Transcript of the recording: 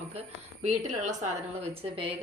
നമുക്ക് വീട്ടിലുള്ള സാധനങ്ങൾ വെച്ച് വേഗം.